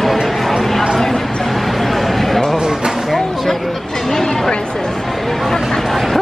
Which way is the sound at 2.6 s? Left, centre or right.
Right.